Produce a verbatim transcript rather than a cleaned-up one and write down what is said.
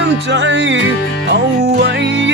ใจ เอาไว้